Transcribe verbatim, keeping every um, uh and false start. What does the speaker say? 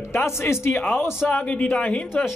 Das ist die Aussage, die dahinter